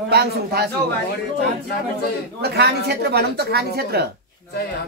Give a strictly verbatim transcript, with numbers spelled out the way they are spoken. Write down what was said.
पाङसुङ थाहा। ल खानी क्षेत्र भनौँ त, खानी क्षेत्र।